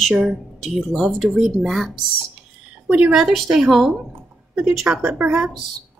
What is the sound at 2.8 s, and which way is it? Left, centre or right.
Speech, right.